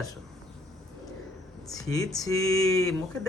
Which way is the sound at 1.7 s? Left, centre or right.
Centre.